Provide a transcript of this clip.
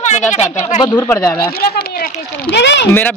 बाजार से आता है, बहुत दूर पड़ जा रहा है। मेरा।